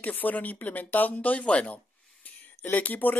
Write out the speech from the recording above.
Que fueron implementando y bueno, el equipo.